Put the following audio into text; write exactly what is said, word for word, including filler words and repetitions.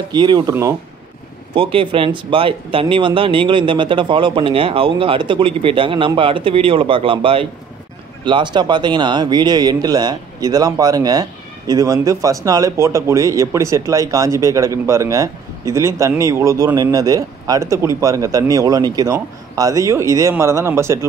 கீறி விட்டுறணும். Okay friends, பாய். தண்ணி வந்தால் நீங்களும் இந்த மெத்தடை ஃபாலோ பண்ணுங்கள். அவங்க அடுத்த குழிக்கு போயிட்டாங்க, நம்ம அடுத்த வீடியோவில் பார்க்கலாம். பாய். லாஸ்ட்டாக பார்த்தீங்கன்னா வீடியோ எண்டில் இதெல்லாம் பாருங்கள். இது வந்து ஃபஸ்ட் நாளே போட்ட குழி எப்படி செட்டில் ஆகி காஞ்சி போய் கிடக்குன்னு பாருங்கள். இதுலேயும் தண்ணி இவ்வளோ தூரம் நின்னது. அடுத்த குழி பாருங்கள், தண்ணி எவ்வளோ நிற்கிதோ அதையும் இதே மாதிரி தான் நம்ம செட்டில்.